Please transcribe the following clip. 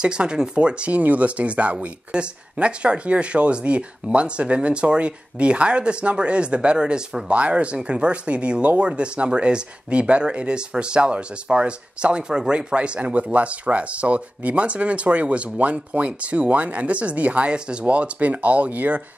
614 new listings that week. This next chart here shows the months of inventory. The higher this number is, the better it is for buyers, and conversely, the lower this number is, the better it is for sellers as far as selling for a great price and with less stress. So the months of inventory was 1.21, and this is the highest as well. It's been all year.